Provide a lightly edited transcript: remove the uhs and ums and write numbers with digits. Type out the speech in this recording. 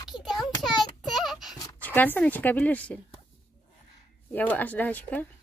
Gidiyorum şöyle. Çıkarsana, çıkabilirsin. Yavaş daha çıkar.